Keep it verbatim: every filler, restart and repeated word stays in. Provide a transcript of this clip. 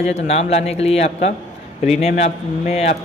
जाए तो नाम लाने के लिए आपका रीनेम आप में आप।